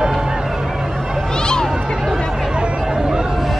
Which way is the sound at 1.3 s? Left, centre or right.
Centre.